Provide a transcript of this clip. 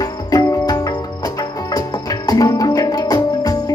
(no speech)